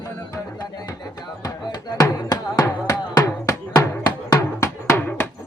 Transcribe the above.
मन पडता नाही जाम पडता नाही ना.